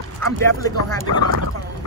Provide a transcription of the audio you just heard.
I'm definitely gonna have to get off the phone.